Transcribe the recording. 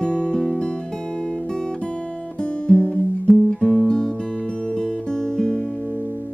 (no speech)